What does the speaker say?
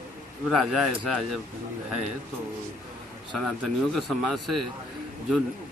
राजा ऐसा जब है तो सनातनियों के समाज से जो।